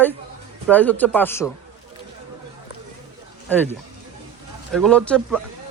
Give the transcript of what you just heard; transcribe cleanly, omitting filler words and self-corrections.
Price হচ্ছে 500। এই যে এগুলো হচ্ছে।